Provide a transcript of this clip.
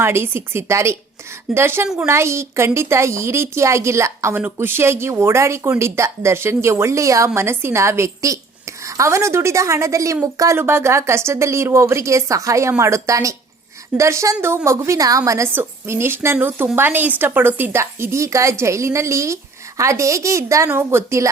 ಮಾಡಿ ಸಿಕ್ಕಿಸಿದ್ದಾರೆ. ದರ್ಶನ್ ಗುಣ ಖಂಡಿತ ಈ ರೀತಿಯಾಗಿಲ್ಲ. ಅವನು ಖುಷಿಯಾಗಿ ಓಡಾಡಿಕೊಂಡಿದ್ದ. ದರ್ಶನ್ಗೆ ಒಳ್ಳೆಯ ಮನಸ್ಸಿನ ವ್ಯಕ್ತಿ. ಅವನು ದುಡಿದ ಹಣದಲ್ಲಿ ಮುಕ್ಕಾಲು ಭಾಗ ಕಷ್ಟದಲ್ಲಿ ಇರುವವರಿಗೆ ಸಹಾಯ ಮಾಡುತ್ತಾನೆ. ದರ್ಶನ್ದು ಮಗುವಿನ ಮನಸ್ಸು. ವಿನೀಶ್ನನ್ನು ತುಂಬಾನೇ ಇಷ್ಟಪಡುತ್ತಿದ್ದ. ಇದೀಗ ಜೈಲಿನಲ್ಲಿ ಅದೇಗೆ ಇದ್ದಾನೋ ಗೊತ್ತಿಲ್ಲ.